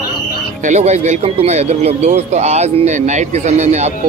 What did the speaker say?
Hello guys, welcome to my other vlog. दोस्तों आज मैं नाइट के समय में आपको